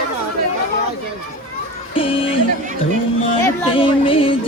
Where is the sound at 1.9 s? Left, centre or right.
Centre.